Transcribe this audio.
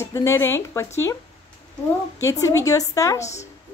Ne renk? Bakayım. Bu, Getir bir göster.